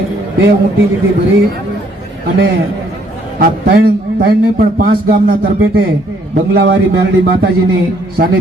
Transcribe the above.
બે ઊંટી લીધી ભરી અને આ ત્રણ ત્રણને પણ પાંચ ગામના તરપેટે બંગલાવાળી મેલડી માતાજીની સાનિધ્ય.